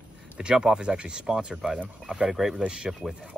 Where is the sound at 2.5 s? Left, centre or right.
Right.